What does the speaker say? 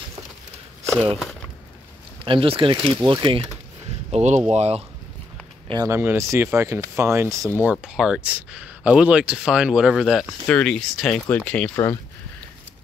So I'm just going to keep looking a little while, and I'm going to see if I can find some more parts. I would like to find whatever that 30s tank lid came from.